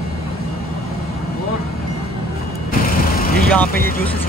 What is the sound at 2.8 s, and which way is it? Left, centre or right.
Vehicle, left.